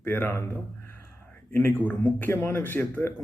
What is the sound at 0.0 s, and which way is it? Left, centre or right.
Speech, left.